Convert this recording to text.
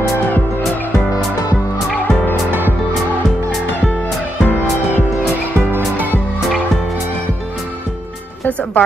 This bar